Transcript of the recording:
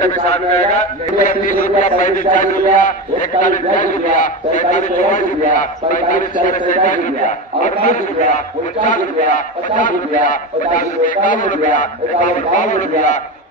साथ में आएगा। 30 रुपया, 35 40 रुपया, 41 10 रुपया, 45 44 रुपया, 45 40 47 रुपया, 48 रुपया, 49 रुपया, 50 रुपया, 50 रुपया, 51 रुपया, 51 52 रुपया।